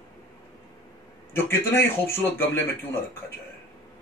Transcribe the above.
जो कितने ही खूबसूरत गमले में क्यों ना रखा जाए।